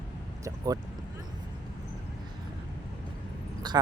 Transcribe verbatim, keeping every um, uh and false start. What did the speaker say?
จะอด